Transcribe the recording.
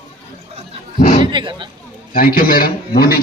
Thank you madam. 3.